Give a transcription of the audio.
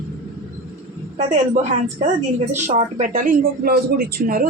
అయితే elbow hands కదా, దీనికైతే షార్ట్ పెట్టాలి. ఇంకొక బ్లౌజ్ కూడా ఇచ్చున్నారు.